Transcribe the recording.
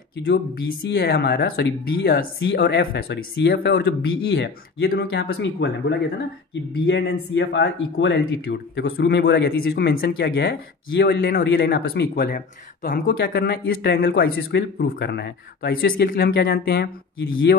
कि जो BC है हमारा, sorry B C और F है, sorry CF है और जो BE है, ये दोनों क्या आपस में इक्वल है। बोला गया था ना कि B and CF are equal altitude। देखो शुरू में बोला गया था, इस चीज़ को मेंशन किया गया है कि ये वाली लाइन और ये लाइन आपस में इक्वल है। तो हमको क्या करना है, इस ट्रायंगल को आइसोस्केल प्रूफ करना है। तो आइसोस्केल के लिए हम क्या जानते हैं कि ये